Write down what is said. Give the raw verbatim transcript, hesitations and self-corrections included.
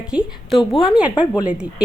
কি, তবুও আমি একবার বলে দিই।